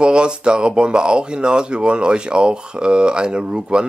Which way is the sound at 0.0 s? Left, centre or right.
Right.